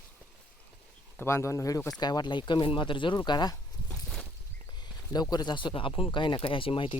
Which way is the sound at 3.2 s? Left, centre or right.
Left.